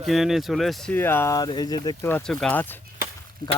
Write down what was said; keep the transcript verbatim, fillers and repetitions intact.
কিনে নিয়ে চলে এসেছি। আর এই যে দেখতে পাচ্ছ গাছ।